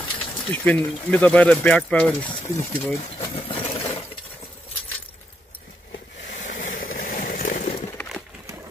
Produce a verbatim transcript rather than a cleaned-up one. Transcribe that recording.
Ich bin Mitarbeiter im Bergbau, das bin ich gewohnt.